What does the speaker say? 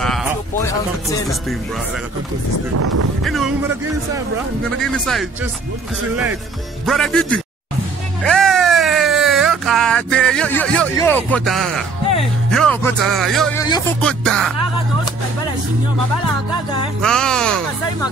I can't post this thing, bro. Like, I can't post this thing. Anyway, we're gonna get inside, bro. We're gonna get inside. Just relax. Brother Didi. Hey, okay. Yo, kota. Yo, kota. Yo, fokota. Oh.